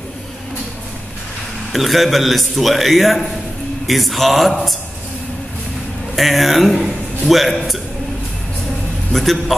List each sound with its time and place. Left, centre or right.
1.7 s a man's voice: centre
6.1 s a man's voice: centre
9.1 s a man's voice: centre